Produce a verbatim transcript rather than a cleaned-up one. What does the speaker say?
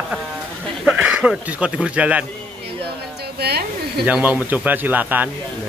Diskotik berjalan. Yang mau mencoba. Yang mau mencoba silakan.